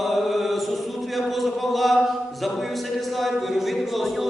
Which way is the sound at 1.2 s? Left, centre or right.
Centre.